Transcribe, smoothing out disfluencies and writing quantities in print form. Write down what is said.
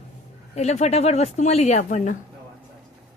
એટલે ફટાફટ વસ્તુ મળી જાય આપણને.